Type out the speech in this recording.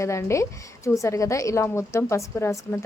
కదండి. చూసారు కదా, ఇలా మొత్తం పసుపు రాసుకున్న.